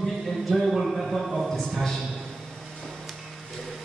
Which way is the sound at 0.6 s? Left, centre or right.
Centre.